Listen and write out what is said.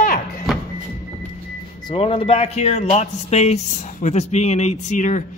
Back. So going on the back here, lots of space with this being an 8-seater.